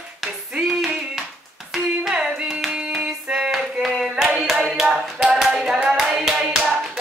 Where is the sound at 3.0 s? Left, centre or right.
Centre.